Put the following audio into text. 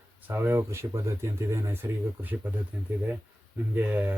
ಸಾವಯವ ಕೃಷಿ ಪದ್ಧತಿ ಅಂತಿದೆ, ನೈಸರ್ಗಿಕ ಕೃಷಿ ಪದ್ಧತಿ ಅಂತಿದೆ. ನಿಮಗೆ.